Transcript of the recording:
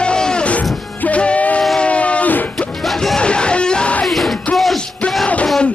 Wat doe jij in Korsvelden?